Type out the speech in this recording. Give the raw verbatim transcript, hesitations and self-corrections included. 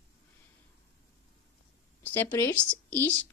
Separates each.